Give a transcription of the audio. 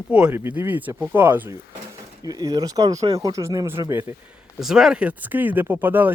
Погрібі, дивіться, показую. І розкажу, що я хочу з ним зробити. Зверху, скрізь, де попадала.